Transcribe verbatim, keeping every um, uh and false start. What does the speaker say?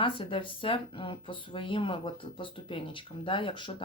Нас іде все м, по своїм от, по ступенечкам. Да? Якщо там